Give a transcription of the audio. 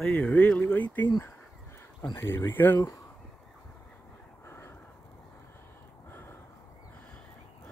Are you really waiting? And here we go.